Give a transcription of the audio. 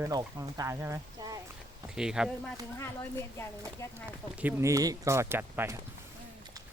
ดินออกกำลังกายใช่ไหม ใช่ โอเคครับ เดินมาถึง 500 เมตรอย่างระยะทางของ คลิปนี้ก็จัดไปครับ